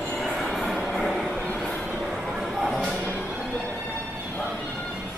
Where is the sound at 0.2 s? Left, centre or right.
Centre.